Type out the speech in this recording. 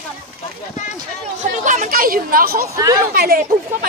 เขานึกว่ามันใกล้ถึงแล้วเขามุดลงไปเลยปุ๊บเข้าไป